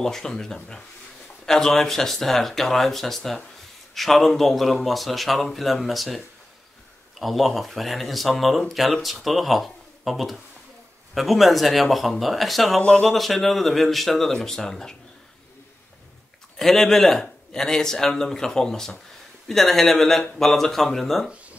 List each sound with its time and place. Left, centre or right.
0.0 s speech: centre
12.8 s speech: centre
13.1 s speech: centre
16.5 s speech: centre